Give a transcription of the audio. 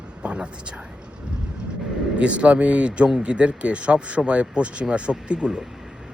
বানাতে চায়। ইসলামী জঙ্গিদেরকে সবসময় পশ্চিমা শক্তিগুলো।